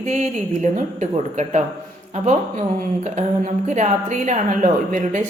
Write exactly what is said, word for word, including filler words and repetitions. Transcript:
ഇതേ രീതിയിലൊന്ന് ഇട്ട് കൊടുക്കട്ടോ. അപ്പോൾ നമുക്ക് രാത്രിയിലാണല്ലോ ഇവരുടെ.